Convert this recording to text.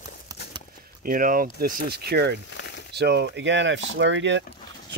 You know, this is cured. So again, I've slurried it.